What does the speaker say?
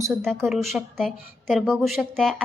सुद्धा करू शकताय. तर बघू शकताय.